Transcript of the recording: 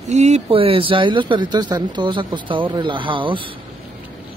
Y pues ahí los perritos están todos acostados, relajados.